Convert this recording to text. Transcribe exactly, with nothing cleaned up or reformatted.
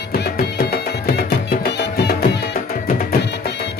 (no speech)